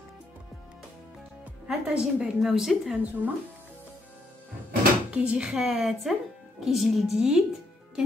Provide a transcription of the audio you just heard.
ها الطاجين بعد ما وجد، ها نتوما كيجي خاثر، كيجي لذيذ.